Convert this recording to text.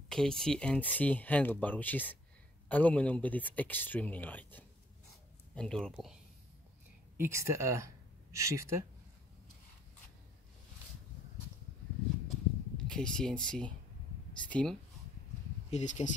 KCNC handlebar, which is aluminum, but it's extremely light and durable. XTE shifter, KCNC stem. You can see.